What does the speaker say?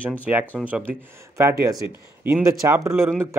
Reactions of the fatty acid. இந்த சாப்டர்லேருந்து.